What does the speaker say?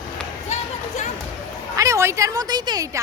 আরে ওইটার মতোই তো এইটা।